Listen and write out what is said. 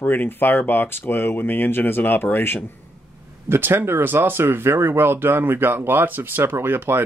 Operating firebox glow when the engine is in operation. The tender is also very well done. We've got lots of separately applied